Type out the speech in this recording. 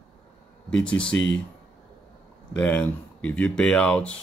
BTC, then review payouts.